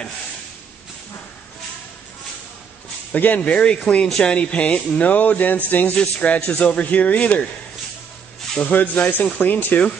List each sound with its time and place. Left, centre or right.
3.1 s speech: left
3.3 s speech: centre; by 5.9 s left
5.9 s speech: left
8.6 s speech: left